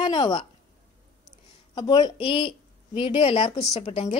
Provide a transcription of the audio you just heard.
ANOVA. അപ്പോൾ ഈ video എല്ലാവർക്കും ഇഷ്ടപ്പെട്ടെങ്കിൽ